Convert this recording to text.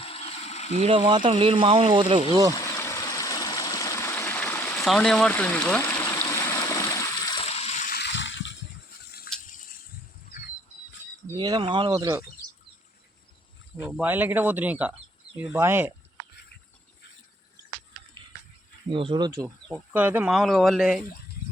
ఈడ మాత్రం నీళ్ళు మామూలుగా పోతలేవు. ఇగో సౌండ్ ఏం పడుతుంది మీకు? ఏదో మామూలుగా పోతలేవు. బావిలో గిట్ట పోతున్నాయి. ఇంకా ఇది బాయే. ఇగో చూడొచ్చు, ఒక్క అయితే మామూలుగా వాళ్ళే.